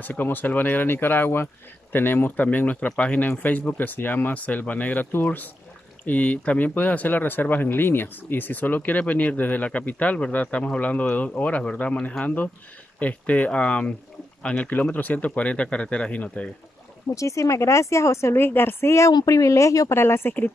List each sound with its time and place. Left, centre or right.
0.0 s speech: left
17.1 s a woman's voice: left
19.9 s speech: left